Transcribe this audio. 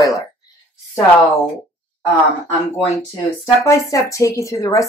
So I'm going to step by step take you through the recipe.